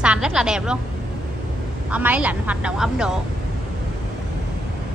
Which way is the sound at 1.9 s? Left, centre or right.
Centre.